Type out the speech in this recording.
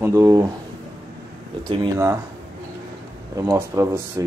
Quando eu terminar, eu mostro pra vocês.